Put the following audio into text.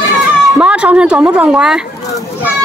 马长城壮不壮观？